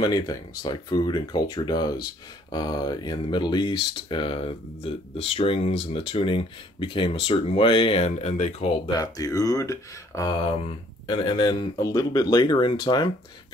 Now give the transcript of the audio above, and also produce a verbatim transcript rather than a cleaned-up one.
Many things like food and culture does. Uh, in the Middle East, uh, the, the strings and the tuning became a certain way, and, and they called that the oud. Um, and, and then a little bit later in time,